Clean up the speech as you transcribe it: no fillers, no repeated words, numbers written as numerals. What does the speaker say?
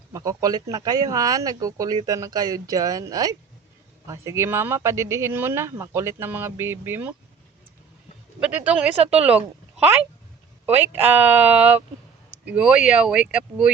Makukulit na kayo ha. Nagkukulitan na kayo dyan. Ay. O, sige mama, padidihin mo na. Makulit na mga baby mo. Ba't itong isa tulog? Hoy! Wake up! Goya, wake up, Goya.